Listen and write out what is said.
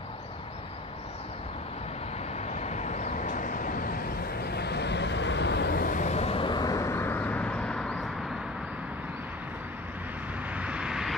(no speech)